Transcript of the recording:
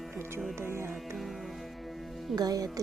प्रचोदयात्। Gayatri.